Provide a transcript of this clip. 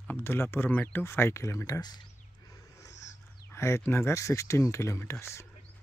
Abdullapur Mettu 5 kilometers, Hayath Nagar 16 kilometers.